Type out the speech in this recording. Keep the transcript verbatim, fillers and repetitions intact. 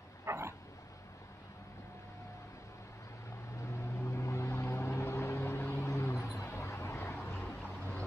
(no speech)